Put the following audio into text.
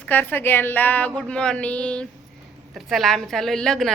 नमस्कार सगळ्यांना, good morning. तर चला, आम्ही चाललोय लग्न.